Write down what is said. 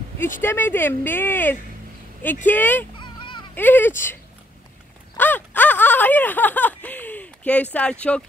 3 demedim. 1, 2, 3. Ah, ah, ah, hayır. Kevser çok.